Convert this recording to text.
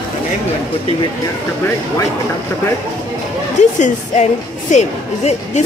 And then when putting with separate, white separate. This is and same, is it? This.